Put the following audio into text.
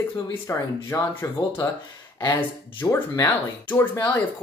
Movie starring John Travolta as George Malley. George Malley, of